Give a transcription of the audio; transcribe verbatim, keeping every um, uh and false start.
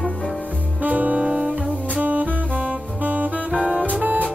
(no speech)